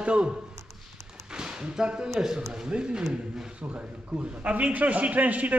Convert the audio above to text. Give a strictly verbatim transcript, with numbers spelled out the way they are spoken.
To, no tak to jest, słuchaj, my, no, słuchaj, no kurwa. A w większości części te